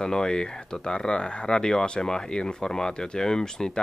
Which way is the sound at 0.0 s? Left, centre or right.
Centre.